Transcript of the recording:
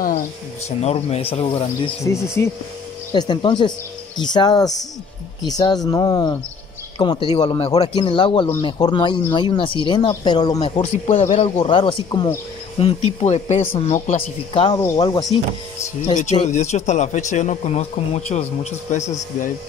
Es enorme, es algo grandísimo. Sí, sí, sí. Entonces, quizás no, como te digo, a lo mejor aquí en el agua, a lo mejor no hay una sirena, pero a lo mejor sí puede haber algo raro, así como un tipo de pez no clasificado o algo así. Sí, de hecho hasta la fecha yo no conozco muchos, muchos peces de ahí.